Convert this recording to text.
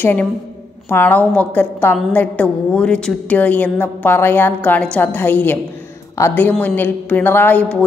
പണവുമൊക്കെ തന്നിട്ട് ഊരു ചുറ്റ് എന്ന് പറയാൻ കാണിച്ച ധൈര്യം, അതിനു മുന്നിൽ പിണറായി.